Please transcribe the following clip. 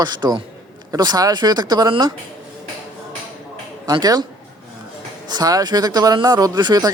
কষ্ট। একটু ছায়া শুয়ে থাকতে পারেন না আঙ্কেল? ছায়া শুয়ে থাকতে পারেন না? রোদ্রে শুয়ে।